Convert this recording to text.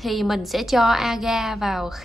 Thì mình sẽ cho agar vào.